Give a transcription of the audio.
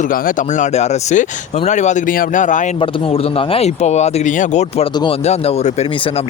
கொடுத்துருக்காங்க தமிழ்நாடு அரசு. முன்னாடி பார்த்துக்கிட்டிங்க அப்படின்னா ராயன் படத்துக்கும் கொடுத்துருந்தாங்க. இப்போ பார்த்துக்கிட்டிங்க கோட் படத்துக்கும் வந்து அந்த ஒரு பெர்மிஷன்.